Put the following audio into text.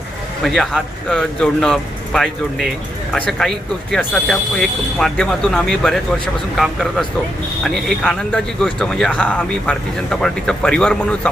म्हणजे हात जोडणं, पाय जोडणे, अशा काही गोष्टी असतात. त्या एक माध्यमातून आम्ही बऱ्याच वर्षापासून काम करत असतो. आणि एक आनंदाची गोष्ट म्हणजे हा आम्ही भारतीय जनता पार्टीचा परिवार म्हणून.